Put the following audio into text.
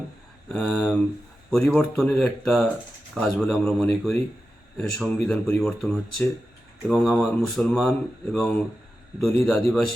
পরিবর্তনের একটা কাজ বলে আমরা মনে করি। সংবিধান পরিবর্তন হচ্ছে এবং আমার মুসলমান এবং দলিত আদিবাসী।